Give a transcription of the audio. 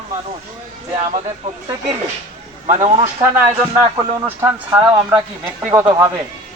মানুষ যে আমাদের প্রত্যেকেরই মানে অনুষ্ঠান আয়োজন না করলে অনুষ্ঠান ছাড়াও আমরা কি ব্যক্তিগতভাবে।